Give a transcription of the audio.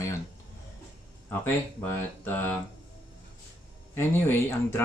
Ngayon. Okay, but anyway, ang